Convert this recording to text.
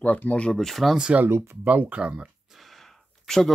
Może być Francja lub Bałkany.